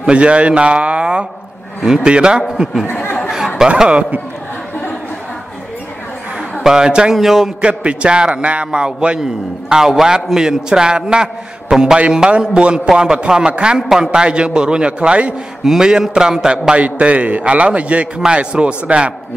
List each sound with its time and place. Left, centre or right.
0.0 s a man's voice: right
2.9 s chatter: left
3.3 s chatter: centre
6.6 s a man's voice: centre
7.6 s a man's voice: right
15.6 s a man's voice: centre
16.7 s a man's voice: right